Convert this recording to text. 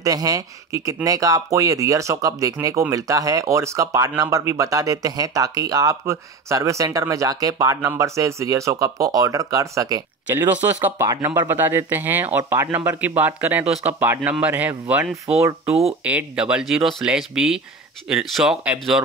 हैं कि कितने का आपको ये rear shock up देखने को मिलता है और इसका पार्ट नंबर भी बता देते हैं ताकि आप सर्विस सेंटर में जाके पार्ट नंबर से इस rear shock up को ऑर्डर कर सकें। चलिए दोस्तों, इसका पार्ट नंबर बता देते हैं। और पार्ट नंबर की बात करें तो इसका पार्ट नंबर है 142800/B shock absorber.